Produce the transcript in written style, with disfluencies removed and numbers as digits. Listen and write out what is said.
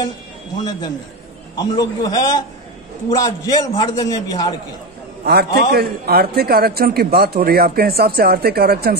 होने देंगे। हम लोग जो है पूरा जेल भर देंगे बिहार के। आर्थिक आरक्षण की बात हो रही है, आपके हिसाब से आर्थिक आरक्षण?